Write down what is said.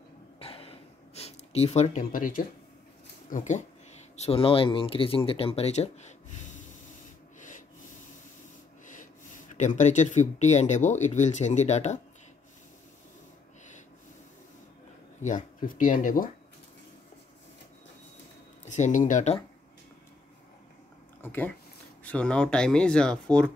T for temperature. Okay, so now I'm increasing the temperature. Temperature 50 and above, it will send the data. Yeah, 50 and above, sending data. Okay, so now time is 4.